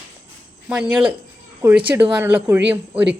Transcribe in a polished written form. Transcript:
മഞ്ഞൾ കുഴിച്ചിടുവാനുള്ള കുഴിയും ഒരുക്കി.